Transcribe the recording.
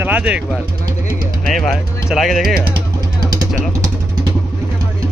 चला दे एक बार। नहीं भाई चला के देखेगा, चलो।